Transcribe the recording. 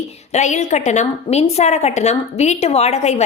ரயில் கட்டணம், மின்சார கட்டணம், வீட்டு வாடகை.